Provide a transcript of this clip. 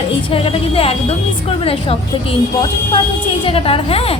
এই জায়গাটা কিন্তু একদম মিস করবে না। সব থেকে ইম্পর্টেন্ট পার্ট হচ্ছে এই জায়গাটা। আর হ্যাঁ,